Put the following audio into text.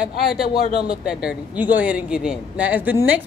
All right, that water don't look that dirty. You go ahead and get in. Now, as the next